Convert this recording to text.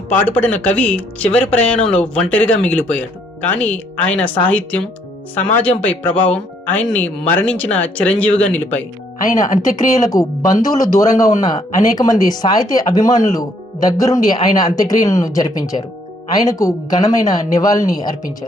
పాటుపడిన కవి చివరి ప్రయాణంలో ఒంటరిగా మిగిలిపోయాడు. కానీ ఆయన సాహిత్యం, సమాజంపై ప్రభావం ఆయన్ని మరణించిన చిరంజీవిగా నిలిపాయి. ఆయన అంత్యక్రియలకు బంధువులు దూరంగా ఉన్న అనేక మంది సాహిత్య అభిమానులు దగ్గరుండి ఆయన అంత్యక్రియలను జరిపించారు. ఆయనకు ఘనమైన నివాళిని అర్పించారు.